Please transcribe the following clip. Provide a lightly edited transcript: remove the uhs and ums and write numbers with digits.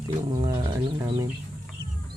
Ito yung mga ano namin.